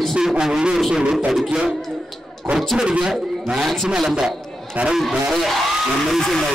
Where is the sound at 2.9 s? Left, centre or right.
Centre.